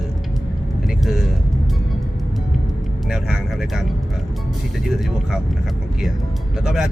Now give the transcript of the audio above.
อันนี้คือ แนวทางนะครับในการ ที่จะยืดอายุของเขานะครับของเกียร์แล้วก็เวลา